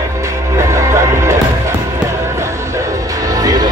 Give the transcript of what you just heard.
Thunder, thunder, thunder. Feel the